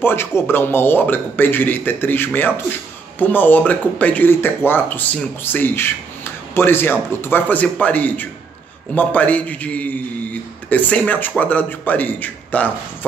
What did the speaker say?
Pode cobrar uma obra que o pé direito é 3 metros, por uma obra que o pé direito é 4, 5, 6. Por exemplo, tu vai fazer parede, uma parede de 100 metros quadrados de parede, tá?